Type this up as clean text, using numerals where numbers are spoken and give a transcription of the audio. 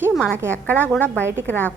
మనకి ఎక్కడా కూడా బయటికి.